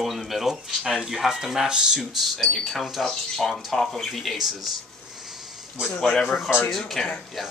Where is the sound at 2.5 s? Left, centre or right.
Centre.